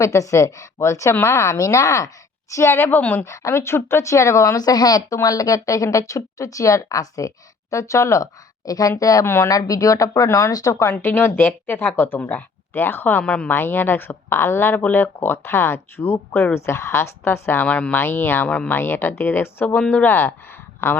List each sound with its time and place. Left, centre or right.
0.0 s a woman's voice: left
3.2 s speech: left
9.2 s a woman's voice: left
9.5 s speech: left
13.2 s speech: centre
13.5 s a woman's voice: left
17.7 s speech: centre
18.0 s speech: left
18.4 s speech: centre
18.7 s speech: left